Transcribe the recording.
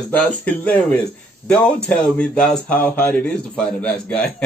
That's hilarious. Don't tell me that's how hard it is to find a nice guy.